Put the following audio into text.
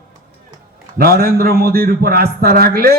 নরেন্দ্র মোদীর উপর আস্থা রাখলে।